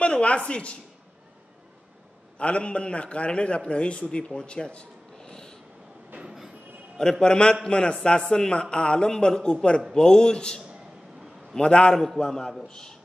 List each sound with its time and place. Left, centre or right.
0.0 s a woman's voice: left
2.3 s speech: left
6.2 s train: centre
7.0 s speech: centre
12.2 s a man's voice: centre